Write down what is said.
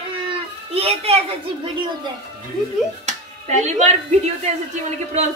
ইয়েতে এসেছি, ভিডিওতে। पहली बार ভিডিওতে এসেছি, মানে কি।